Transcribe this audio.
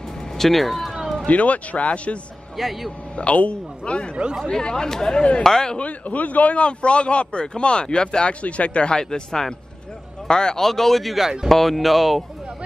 Junior, do you know what trash is? Yeah, you. Oh. All right, who's going on Froghopper? Come on. You have to actually check their height this time. All right, I'll go with you guys. Oh no.